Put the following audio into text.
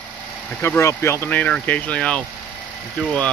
I cover up the alternator. Occasionally I'll do a